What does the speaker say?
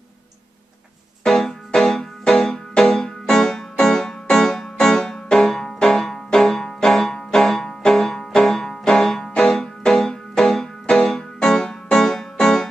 (no speech)